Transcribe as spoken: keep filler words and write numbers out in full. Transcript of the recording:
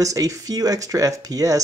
A few extra F P S.